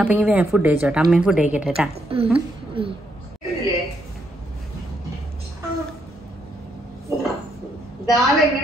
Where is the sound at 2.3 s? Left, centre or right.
Centre.